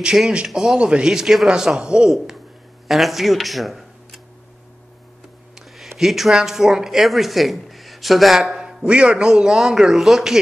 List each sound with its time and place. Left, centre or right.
0.0 s a man's voice: centre
0.7 s speech: centre
2.0 s speech: centre
5.8 s speech: centre